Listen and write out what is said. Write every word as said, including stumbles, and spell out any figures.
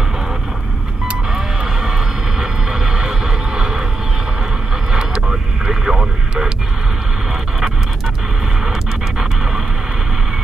Ja, die klingt ja auch nicht schlecht.